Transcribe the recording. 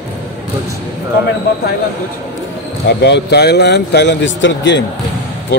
Coach, Comment about Thailand, Coach? About Thailand, Thailand is third game. For